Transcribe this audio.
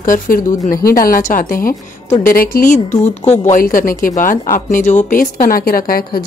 कर फिर दूध नहीं डालना चाहते हैं तो डायरेक्टली दूध को बॉईल करने के बाद आपने जो वो पेस्ट बना के रखा है।